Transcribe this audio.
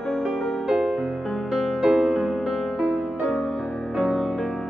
(no speech)